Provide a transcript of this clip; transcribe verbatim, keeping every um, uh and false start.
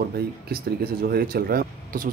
और भाई किस तरीके से जो है ये चल रहा है। तो।